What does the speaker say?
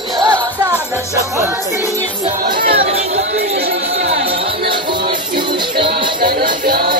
Вот так. Наша масленица, Плавненько кружимся. Она гостюшка дорогая.